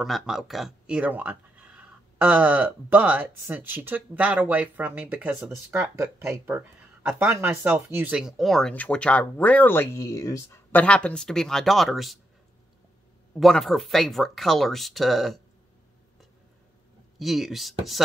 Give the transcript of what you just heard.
Mocha, either one. But since she took that away from me because of the scrapbook paper, I find myself using orange, which I rarely use, but happens to be my daughter's, one of her favorite colors to use.